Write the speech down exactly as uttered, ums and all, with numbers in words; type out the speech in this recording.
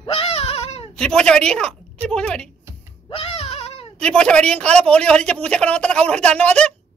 ත්‍රිපෝෂ වැඩියෙන් ත්‍රිපෝෂ වැඩි. ත්‍රිපෝෂ වැඩියෙන් කාලා පොලියෝ හැදිච්ච පූසෙක් නවත්තන්න කවුරු හරි දන්නවද?